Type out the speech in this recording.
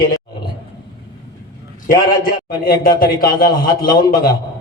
केले या राज्यात. पण एकदा तरी काळजाला हात लावून बघा.